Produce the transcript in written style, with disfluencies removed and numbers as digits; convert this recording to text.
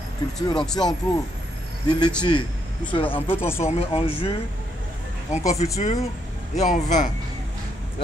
Culture. Donc si on trouve des litchis, tout cela, on peut transformer en jus, en confiture et en vin.